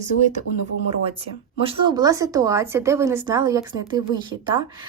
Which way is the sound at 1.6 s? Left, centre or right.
Centre.